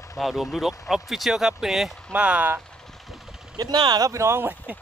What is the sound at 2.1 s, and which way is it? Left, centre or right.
Speech, centre.